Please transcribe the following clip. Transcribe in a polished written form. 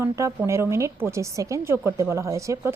ঘন্টা 15 minute 25 second যোগ করতে বলা হয়েছে।